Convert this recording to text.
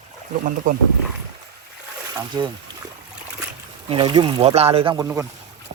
ลูกมันทุกคน หางเชิง นี่เรายุ่มหัวปลาเลยข้างบนทุกคน